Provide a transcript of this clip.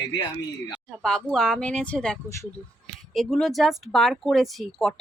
বাবু আম এনেছে দেখো, শুধু এগুলো জাস্ট বার করেছি।